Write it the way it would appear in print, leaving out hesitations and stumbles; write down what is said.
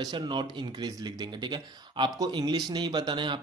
Pressure not increase लिख देंगे, ठीक है। आपको इंग्लिश नहीं बताना है, यहाँ।